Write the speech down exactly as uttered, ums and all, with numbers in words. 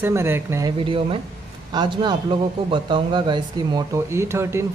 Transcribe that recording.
से मेरे एक नए वीडियो में। आज मैं आप लोगों को बताऊंगा गाइस कि मोटो ई थर्टीन।